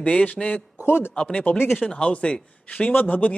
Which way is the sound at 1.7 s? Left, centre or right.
Centre.